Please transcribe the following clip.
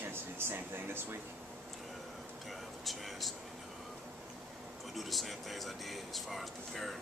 Chance to do the same thing this week? Yeah, I think I have a chance. I need to go do the same things I did as far as preparing.